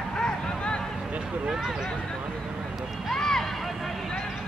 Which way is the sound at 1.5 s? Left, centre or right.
Centre.